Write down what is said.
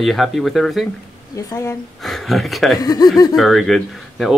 Are you happy with everything? Yes, I am. Okay, very good. Now,